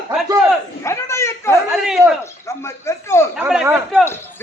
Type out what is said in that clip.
கற்றோர், கருணையற்றோர், கருணையற்றோர், நம்மை பெற்றோர், நம்மளை பெற்றோர்.